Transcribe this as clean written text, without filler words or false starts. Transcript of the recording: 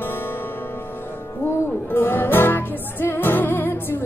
Ooh, well, I can stand to.